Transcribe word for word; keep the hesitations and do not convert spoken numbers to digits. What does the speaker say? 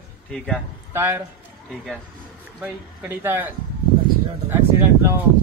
ठीक है। टायर। ठीक है। भाई कड़ी ता एक्सीडेंट ना हो।